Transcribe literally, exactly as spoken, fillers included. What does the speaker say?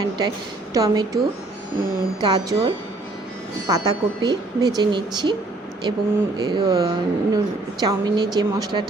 এখানটায় টমেটো, গাজর, পাতাকপি ভেজে নিচ্ছি এবং চাউমিনে যে মশলাটা।